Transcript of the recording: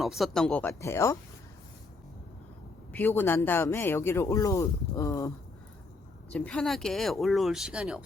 없었던 것 같아요. 비 오고 난 다음에 여기를 좀 편하게 올라올 시간이 없.